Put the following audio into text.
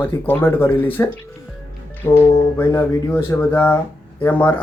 માંથી કોમેન્ટ કરેલી છે. તો ભાઈના વિડીયો છે બધા MR.